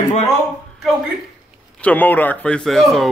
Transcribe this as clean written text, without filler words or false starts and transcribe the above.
Bro, go get your MODOK face ass.